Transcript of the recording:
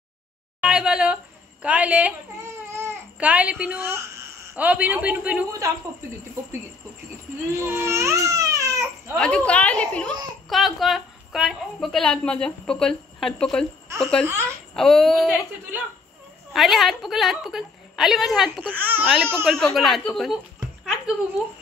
काय बोलो, काय ले, काय ले पिनू, ओ पिनू पिनू पिनू. पप्पी घेते, पप्पी घेते, पप्पी घेते. अजून काय ले पिनू, काय काय काय? पकड हात माझा, पकड हात, पकड पकड. ओ. द्यायचं तुला. आले, हात पकड, हात पकड. आले माझे हात पकड, आले, पकड पकड, हात पकड. हात ग बुबू.